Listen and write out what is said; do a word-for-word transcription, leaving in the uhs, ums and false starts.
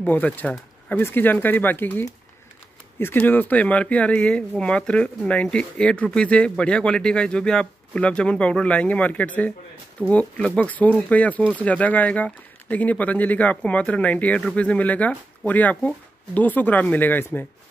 बहुत अच्छा। अब इसकी जानकारी बाकी की, इसकी जो दोस्तों M R P आ रही है वो मात्र ninety eight rupees है। बढ़िया क्वालिटी का है। जो भी आप गुलाब जामुन पाउडर लाएंगे मार्केट से तो वो लगभग सौ रुपये या सौ से ज़्यादा का आएगा, लेकिन ये पतंजलि का आपको मात्र ninety eight rupees में मिलेगा और ये आपको दो सौ ग्राम मिलेगा इसमें।